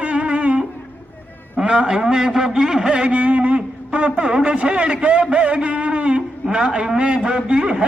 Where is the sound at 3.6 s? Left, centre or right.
Right.